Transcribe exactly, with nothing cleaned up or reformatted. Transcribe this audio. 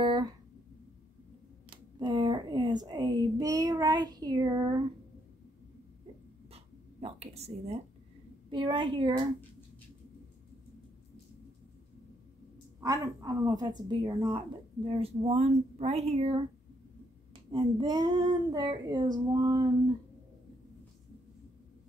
There is a bee right here. Y'all can't see that. Bee right here. I don't, I don't know if that's a bee or not, but there's one right here. And then there is one.